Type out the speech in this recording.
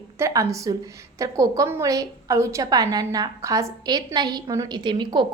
तर आमसूल. तर कोकममुळे अळूच्या पानांना खाज येत नाही, म्हणून इथे मी कोकम.